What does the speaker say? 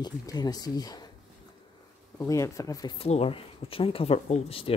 You can kind of see the layout for every floor. We'll try and cover all the stairs.